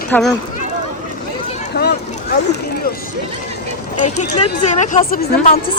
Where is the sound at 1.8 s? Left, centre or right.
Left.